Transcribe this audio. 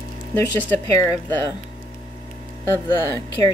There's just a pair of the